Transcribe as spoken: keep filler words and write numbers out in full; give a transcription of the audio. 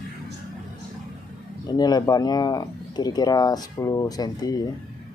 Ini lebarnya kira-kira sepuluh sentimeter ya.